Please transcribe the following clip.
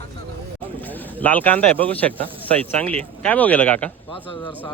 लाल कांदा आहे, बघू शकता, साईज चांगली आहे. काय भाव गेला काका? 5000.